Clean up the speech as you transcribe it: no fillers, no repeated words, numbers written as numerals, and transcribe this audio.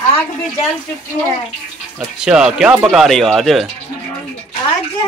आग भी जल चुकी है। अच्छा, क्या पका रही हो आज? आज।